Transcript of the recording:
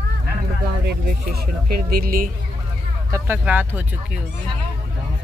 Gurgaon railway station, फिर दिल्ली, तब तक रात हो चुकी होगी।